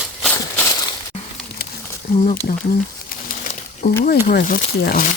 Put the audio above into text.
นกดอกหนึ่ง โอ้ย ฮอยเขาเขี่ยออก